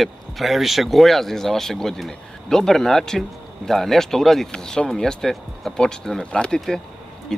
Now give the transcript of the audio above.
Previše gojazni za vaše godine. Dobar način da nešto uradite sa sobom jeste da počnete da me pratite i